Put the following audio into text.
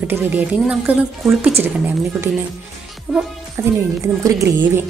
കുട്ടി റെഡിയായിട്ട് ഇനി നമുക്കൊന്ന് കുളിപ്പിച്ചെടുക്കണ്ടേ അമ്മിണിക്കുട്ടീനെ. അപ്പോൾ അതിന് വേണ്ടിയിട്ട് നമുക്കൊരു ഗ്രേവി.